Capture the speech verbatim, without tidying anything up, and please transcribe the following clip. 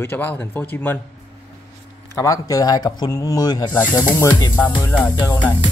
Cho bác ở thành phố Hồ Chí Minh. Các bác chơi hai cặp full bốn mươi hoặc là chơi bốn mươi kèm ba mươi là chơi con này.